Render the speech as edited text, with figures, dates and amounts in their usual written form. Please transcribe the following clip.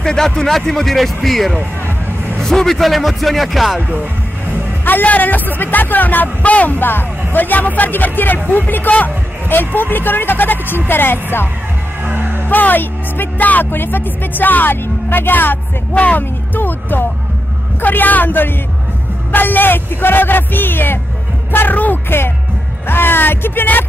Dato un attimo di respiro, subito le emozioni a caldo. Allora, il nostro spettacolo è una bomba, vogliamo far divertire il pubblico e il pubblico è l'unica cosa che ci interessa. Poi, spettacoli, effetti speciali, ragazze, uomini, tutto, coriandoli, balletti, coreografie, parrucche, chi più ne ha.